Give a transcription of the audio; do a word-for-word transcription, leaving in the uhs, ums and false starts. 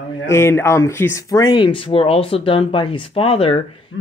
Oh, yeah. And um, his frames were also done by his father.